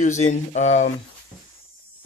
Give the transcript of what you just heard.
Using.